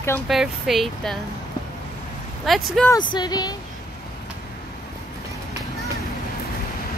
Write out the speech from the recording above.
Perfeita. Let's go, sweetie.